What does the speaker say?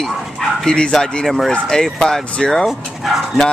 PD's ID number is A50.